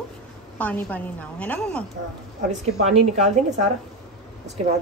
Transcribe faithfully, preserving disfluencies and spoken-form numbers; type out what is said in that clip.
पानी पानी ना हो, है ना मम्मा? हाँ, अब इसके पानी निकाल देंगे सारा, उसके बाद।